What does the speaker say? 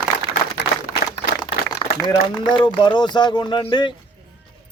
మీరందరూ భరోసాగా ఉండండి.